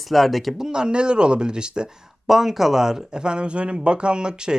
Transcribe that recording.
Bunlar neler olabilir işte? Bankalar, efendim söyleyeyim bakanlık.